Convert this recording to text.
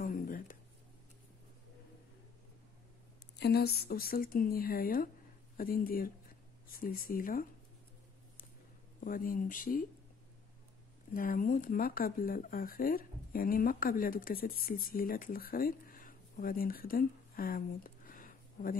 من بعد. أنا وصلت للنهاية، غادي ندير سلسلة وغادي نمشي العمود ما قبل الأخير، يعني ما قبل هذوك ثلاثة السلسلات الآخرين، وغادي نخدم عمود وغادي.